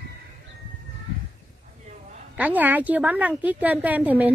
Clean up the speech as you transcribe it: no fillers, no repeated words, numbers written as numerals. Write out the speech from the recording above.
Cả nhà ai chưa bấm đăng ký kênh của em thì mình.